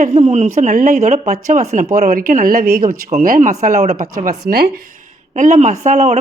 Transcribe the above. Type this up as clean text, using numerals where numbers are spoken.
இருந்து 3 நிமிஷம் நல்லா இதோட பச்சை வாசனை போகிற வரைக்கும் நல்லா வேக வச்சுக்கோங்க. மசாலாவோட பச்சை வாசனை நல்லா மசாலாவோட.